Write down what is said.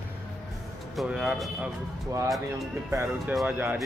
तो यार अब वो आ रही है, उनके पैरों की आवाज़ आ रही।